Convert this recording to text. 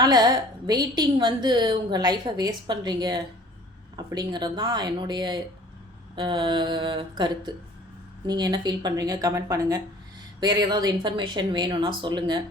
அதனால் வெயிட்டிங் வந்து உங்கள் லைஃப்பை வேஸ்ட் பண்ணுறீங்க அப்படிங்கிறது தான் என்னுடைய கருத்து. நீங்கள் என்ன ஃபீல் பண்ணுறீங்க? கமெண்ட் பண்ணுங்கள். வேறு ஏதாவது இன்ஃபர்மேஷன் வேணும்னா சொல்லுங்கள்.